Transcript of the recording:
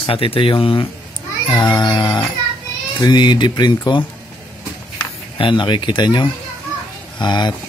At ito yung 3D print ko. Ayan, nakikita nyo. At